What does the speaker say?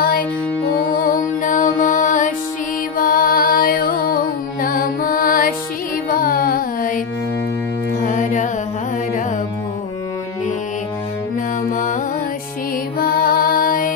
Om Namah Shivaya, Om Namah Shivaya, Har Har Bhole Namah Shivaya.